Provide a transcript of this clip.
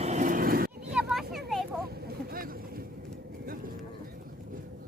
এদিকে বসে যাইবো।